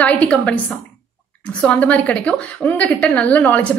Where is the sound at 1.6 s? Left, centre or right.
Centre.